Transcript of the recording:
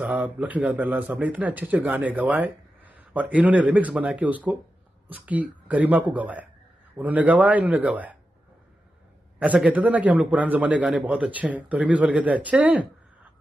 साहब, लक्ष्मीकांत प्यारेलाल साहब ने इतने अच्छे अच्छे गाने गवाए और इन्होंने रिमिक्स बना के उसको, उसकी गरिमा को गवाया। उन्होंने गवाया, इन्होंने गवाया। ऐसा कहते थे ना कि हम लोग पुराने जमाने गाने बहुत अच्छे हैं, तो रिमिक्स वाले कहते हैं अच्छे हैं।